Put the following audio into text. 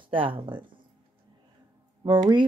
Stylist. Marie.